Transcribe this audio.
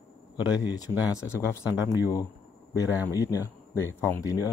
Ở đây thì chúng ta sẽ swap sang W Bera một ít nữa để phòng tí nữa.